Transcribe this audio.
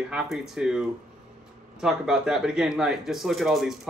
Happy to talk about that. But again, like, just look at all these.